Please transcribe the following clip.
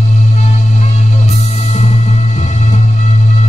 (no speech)